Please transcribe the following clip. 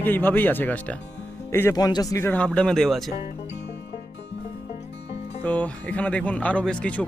এইভাবেই আছে গাছটা। এই যে 50 লিটার হাফ ড্রামে দেওয়া আছে। তো এখানে দেখুন আরও বেশ কিছু।